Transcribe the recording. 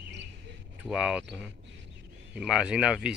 Muito alto, né? Imagina a visão.